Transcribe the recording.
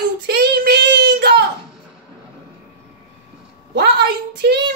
You teaming? Why are you teaming?